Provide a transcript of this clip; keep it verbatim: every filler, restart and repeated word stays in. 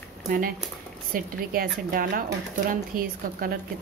मैंने citric acid डाला और तुरंत ही इसका कलर कितना।